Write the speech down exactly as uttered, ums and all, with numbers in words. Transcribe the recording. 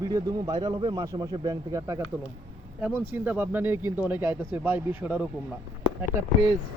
Video দেবো, viral হবে, মাসে মাসে ব্যাংক থেকে টাকা তুলুম, এমন চিন্তা ভাবনা নিয়ে কিন্তু অনেকে আইতেছে। ভাই, বিষয়টা এরকম না। একটা পেজ।